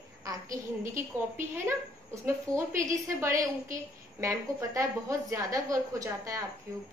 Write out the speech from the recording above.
आपकी हिंदी की कॉपी है ना, उसमें 4 पेजेस है बड़े ऊ के। मैम को पता है बहुत ज्यादा वर्क हो जाता है आपके ऊपर।